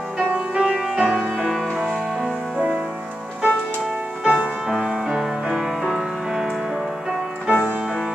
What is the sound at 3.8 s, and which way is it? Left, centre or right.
Music, centre.